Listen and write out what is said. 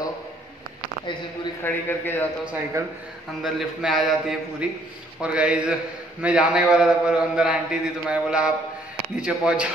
ऐसे पूरी खड़ी करके जाता हूँ साइकिल, अंदर लिफ्ट में आ जाती है पूरी। और गाइज मैं जाने वाला था पर अंदर आंटी थी, तो मैंने बोला आप नीचे पहुंच।